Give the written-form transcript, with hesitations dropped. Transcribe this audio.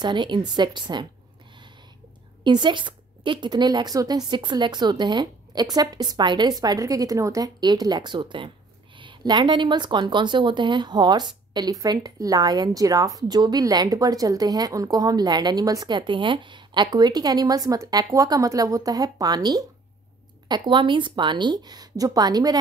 सारे इंसेक्ट्स हैं। इंसेक्ट्स के कितने लेग्स होते हैं? 6 लेग्स होते हैं, accept spider. Spider के कितने होते हैं? 8 लेग्स होते हैं। लैंड एनिमल्स कौन कौन से होते हैं? Horse, elephant, lion, giraffe, जो भी लैंड पर चलते हैं उनको हम लैंड एनिमल्स कहते हैं। एक्वेटिक एनिमल्स मतलब एक्वा का मतलब होता है पानी, एक्वा मीन्स पानी, जो पानी में।